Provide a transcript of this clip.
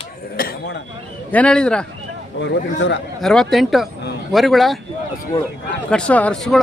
ಏನು ಹೇಳಿದ್ರ? 68,000. 68. ವರಿಗಳ? ಹಸುಗಳು. ಕಟ್ಸೋ ಹಸುಗಳು.